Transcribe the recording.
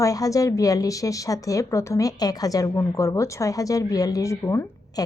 6042-এর সাথে প্রথমে 1000 গুণ করব, 6042 গুণ।